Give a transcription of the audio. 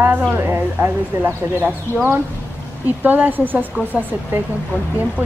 Desde la federación, y todas esas cosas se tejen con tiempo.